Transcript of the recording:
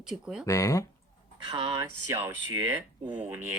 듣고요. 네. 他小学5年。